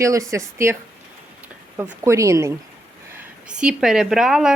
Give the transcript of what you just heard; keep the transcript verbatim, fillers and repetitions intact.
Лишилося з тих вкорінень. Всі перебрала.